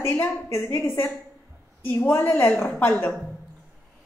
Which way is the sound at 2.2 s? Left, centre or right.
Left.